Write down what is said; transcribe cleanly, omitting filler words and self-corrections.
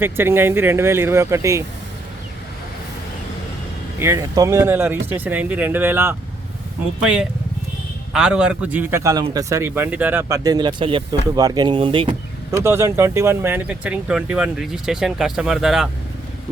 Manufacturing అయింది. 2021 9వ నెల registration అయింది. 2036 వరకు జీవితకాలం ఉంటుంది సార్. ఈ బండి ధర 18 లక్షలు చెప్తుంటూ బార్గెనింగ్ ఉంది. 2021 manufacturing, 21 registration. Customer ధర.